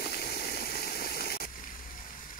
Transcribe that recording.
(no speech)